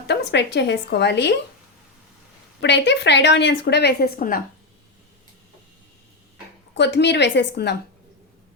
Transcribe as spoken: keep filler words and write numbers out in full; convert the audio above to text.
మొత్తం స్ప్రెడ్ చేసేసుకోవాలి. ఇప్పుడైతే ఫ్రైడ్ ఆనియన్స్ కూడా వేసేసుకుందాం. కొత్తిమీర వేసేసుకుందాం.